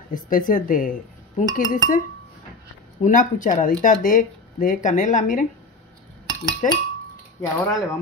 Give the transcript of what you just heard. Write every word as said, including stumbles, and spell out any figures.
Especies de pumpkin, dice. Una cucharadita de, de canela, miren. Ok. Y ahora le vamos.